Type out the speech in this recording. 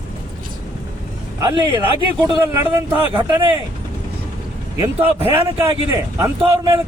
ಅಲ್ಲಿ ರಾಗಿಗುಡ್ಡದಲ್ಲಿ ನಡೆದಂತಹ ಘಟನೆ ಎಂಥ ಭಯಾನಕ ಆಗಿದೆ. ಅಂಥವ್ರ ಮೇಲೆ.